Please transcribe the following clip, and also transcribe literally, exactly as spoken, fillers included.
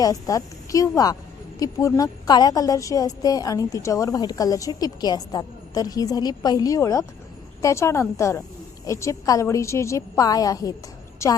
असतात किंवा ती पूर्ण काळ्या कलरची असते आणि तिच्यावर व्हाईट कलरचे टिपके असतात. तर ही झाली पहिली ओळख. त्याच्यानंतर एच एफ कालवडीचे जे पाय आहेत, चार.